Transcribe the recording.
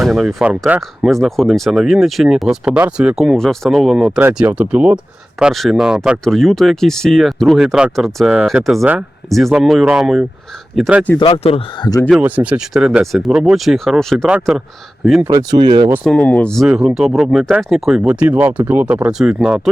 Нові Фармтех. Ми знаходимося на Вінниччині, в господарстві, в якому вже встановлено третій автопілот. Перший на трактор Юто, який сіє, другий трактор — це ХТЗ зі зламною рамою. І третій трактор John Deere 8410. Робочий хороший трактор. Він працює в основному з ґрунтообробною технікою, бо ті два автопілота працюють на